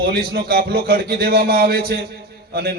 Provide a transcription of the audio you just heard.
પોલીસનો કાફલો ખડકી દેવામાં આવે છે અને.